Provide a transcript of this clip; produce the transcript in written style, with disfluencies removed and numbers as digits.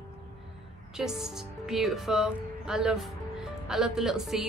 Just beautiful. I love the little sea.